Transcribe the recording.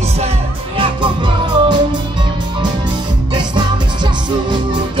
Se jako proud, jdeš s námi z času.